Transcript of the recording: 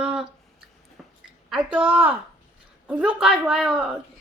아, 또 구독과 좋아요.